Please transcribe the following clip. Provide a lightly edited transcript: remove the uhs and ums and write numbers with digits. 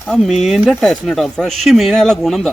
ആ മീനിന്റെ ടേസ്റ്റ് കേട്ടോ, ഫ്രഷ് മീനുള്ള ഗുണം എന്താ.